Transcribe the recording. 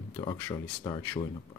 to actually start showing up.